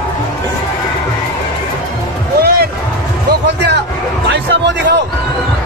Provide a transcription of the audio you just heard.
वो खोल दिया भाई साहब, वो दिखाओ।